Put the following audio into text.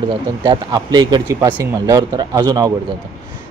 जातं आणि त्यात आपल्या इकडची पासिंग म्हणल्यावर तर अजून अवघड जातं.